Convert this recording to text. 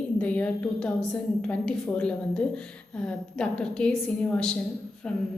இந்த இயர் 2024இல் வந்து doctor K Srinivasan from.